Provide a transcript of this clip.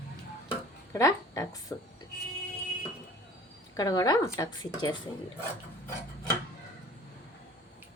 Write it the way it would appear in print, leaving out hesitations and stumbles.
ఇక్కడ టక్స్, ఇక్కడ కూడా టక్స్ ఇచ్చేసేయండి.